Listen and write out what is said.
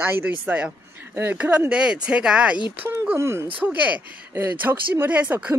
아이도 있어요. 그런데 제가 이 풍금 속에 적심을 해서.